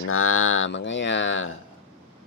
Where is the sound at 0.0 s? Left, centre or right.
Left.